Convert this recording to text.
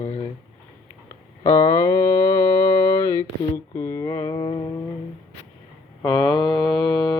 আয় খুকু আয়। আয়।